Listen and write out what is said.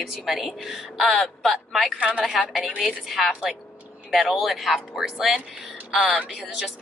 You money. But my crown that I have anyways is half like metal and half porcelain, because it's just